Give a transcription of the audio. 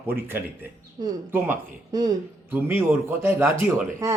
পরীক্ষা নিতে তোমাকে, তুমি ওর কথায় রাজি হলে। হ্যাঁ।